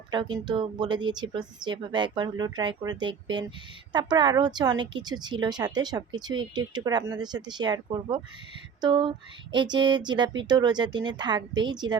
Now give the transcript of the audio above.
কিন্তু বলে দিয়েছি প্রসেস, এভাবে একবার হলেও ট্রাই করে দেখবেন। তারপর আরও হচ্ছে অনেক কিছু ছিল সাথে, সব কিছুই একটু একটু করে আপনাদের সাথে শেয়ার করব। তো এই যে জিলাপি তো রোজার দিনে থাকবেই। জিলাপি।